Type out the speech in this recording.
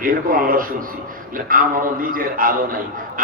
এরকম আমরা শুনছি, আমারও নিজের আলো নাই।